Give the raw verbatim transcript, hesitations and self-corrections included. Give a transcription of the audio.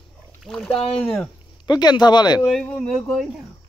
Não tá não. Por que não tá valendo? Eu vou meu coisa.